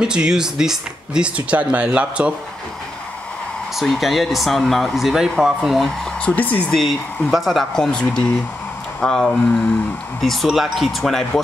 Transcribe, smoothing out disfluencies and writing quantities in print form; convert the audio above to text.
To use this to charge my laptop. So you can hear the sound now. It's a very powerful one. So this is the inverter that comes with the solar kit when I bought.